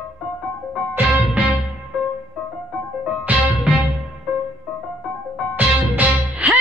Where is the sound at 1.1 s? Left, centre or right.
Right.